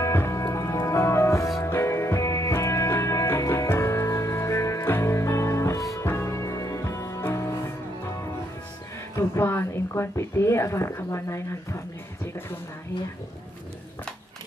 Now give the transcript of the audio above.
Toupa'n innkuanpihte a van khamuanna in hon thuam leh chih ka thumna hi.